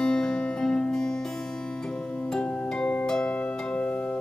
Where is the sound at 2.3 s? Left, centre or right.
Left.